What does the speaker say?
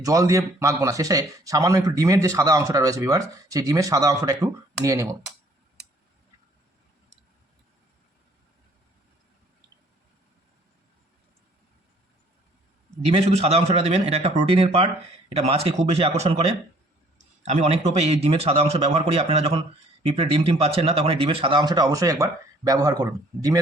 জল দিয়ে মাখবো না, শেষে সামান্য একটু ডিমের যে সাদা অংশটা রয়েছে ভিউয়ার্স, সেই ডিমের সাদা অংশটা একটু নিয়ে নেব। ডিমের শুধু সাদা অংশটা দেবেন, এটা একটা প্রোটিনের পার্ট, এটা মাছকে খুব বেশি আকর্ষণ করে। আমি অনেক টোপে এই ডিমের সাদা অংশ ব্যবহার করি। আপনারা যখন পিঁপড়ে ডিম টিম পাচ্ছেন না, তখন এই ডিমের সাদা অংশটা অবশ্যই একবার ব্যবহার করুন। ডিমের।